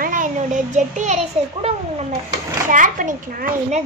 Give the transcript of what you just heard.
நான் என்னோட jet eraser கூட உங்களுக்கு நம்ம ஷேர் பண்ணிக்கலாம். என்ன?